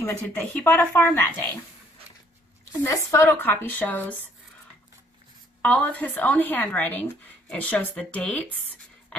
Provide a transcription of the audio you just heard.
Documented that he bought a farm that day. And this photocopy shows all of his own handwriting. It shows the dates.